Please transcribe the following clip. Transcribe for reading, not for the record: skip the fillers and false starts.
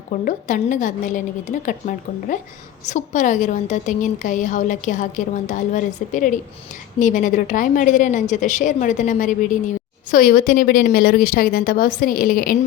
ಹಾಕ್ಕೊಂಡು ತಣ್ಣಗಾದ್ಮೇಲೆ ನೀವು ಇದನ್ನು ಕಟ್ ಮಾಡಿಕೊಂಡ್ರೆ ಸೂಪರ್ ಆಗಿರುವಂಥ ತೆಂಗಿನಕಾಯಿ ಅವಲಕ್ಕಿ ಹಾಕಿರುವಂಥ ಹಲ್ವಾ ರೆಸಿಪಿ ರೆಡಿ. ನೀವೇನಾದರೂ ಟ್ರೈ ಮಾಡಿದರೆ ನನ್ನ ಜೊತೆ ಶೇರ್ ಮಾಡೋದನ್ನು ಮರಿಬೇಡಿ ನೀವು. ಸೊ ಇವತ್ತಿನ ವಿಡಿಯೋ ನಿಮ್ಮೆಲ್ಲರಿಗೂ ಇಷ್ಟ ಆಗಿದೆ ಅಂತ ಭಾವಿಸ್ತೀನಿ. ಇಲ್ಲಿಗೆ ಎಂಡ್.